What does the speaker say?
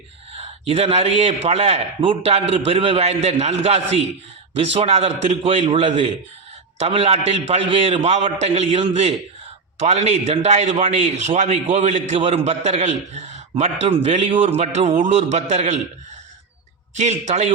இதன் அருகே பல நூற்றாண்டு பெருமை வாய்ந்த நன்காசி விஸ்வநாதர் திருக்கோயில் உள்ளது. தமிழ்நாட்டில் பல்வேறு மாவட்டங்களில் இருந்து பழனி தண்டாயுதபாணி சுவாமி கோவிலுக்கு வரும் பக்தர்கள் மற்றும் வெளியூர் மற்றும் உள்ளூர் பக்தர்கள் கீழ்த்தலையூர்.